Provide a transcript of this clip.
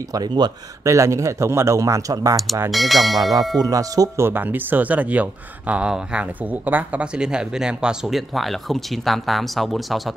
Quản lý nguồn. Đây là những cái hệ thống mà đầu màn chọn bài và những cái dòng mà loa full, loa sub rồi bàn mixer, rất là nhiều hàng để phục vụ các bác. Các bác sẽ liên hệ với bên em qua số điện thoại là 0988 646.